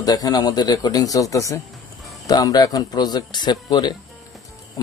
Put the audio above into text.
দেখেন আমাদের রেকর্ডিং চলতেছে। তো আমরা এখন প্রজেক্ট সেভ করে।